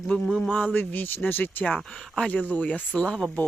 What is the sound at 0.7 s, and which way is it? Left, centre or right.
Speech, left.